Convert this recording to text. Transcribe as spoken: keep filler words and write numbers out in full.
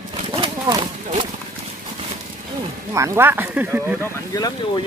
Nó mạnh quá. Trời ơi, nó mạnh dữ lắm.